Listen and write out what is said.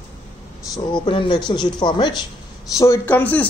So open in Excel sheet format. So it consists